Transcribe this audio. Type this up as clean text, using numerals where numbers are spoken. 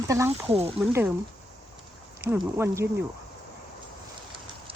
กำลังโผล่เหมือนเดิม หนุนอ้วนยืนอยู่